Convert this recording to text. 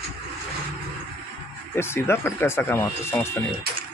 ये सीधा कट कैसा क्या मारते समझता नहीं होता।